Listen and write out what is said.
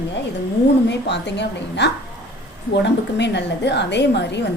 இது மூணுமே பார்த்தீங்க அப்படின்னா உடம்புக்குமே நல்லது. அதே மாதிரி வந்து.